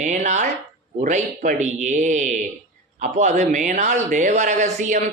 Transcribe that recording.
மேனாள் உரைப்படியே. அப்போ அது மேனாள் தேவரகசியம்.